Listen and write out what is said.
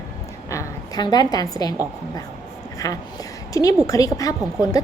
ทางด้านการแสดงออกของเรานะคะ ทีนี้บุคลิกภาพของคนก็